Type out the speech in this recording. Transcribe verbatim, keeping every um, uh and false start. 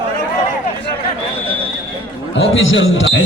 Official.